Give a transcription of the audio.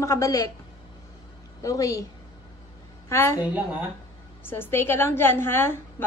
Makabalik. Okay. Ha? Stay lang ha. So, stay ka lang dyan, ha?